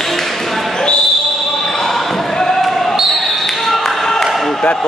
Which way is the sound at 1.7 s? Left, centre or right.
Centre.